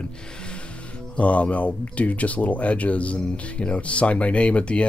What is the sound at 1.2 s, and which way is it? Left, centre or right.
Speech, left.